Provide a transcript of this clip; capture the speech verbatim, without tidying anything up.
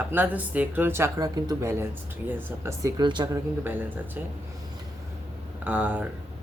আপনাদের সেক্রাল চাকরা কিন্তু balanced. Yes, আপনার সেক্রাল চাকরা কিন্তু ব্যালেন্স আছে। আর।